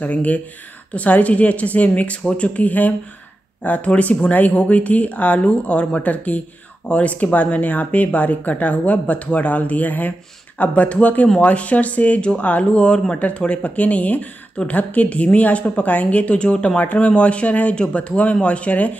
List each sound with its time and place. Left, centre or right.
0.0 s speech: left